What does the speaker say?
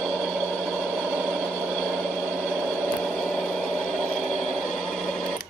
(no speech)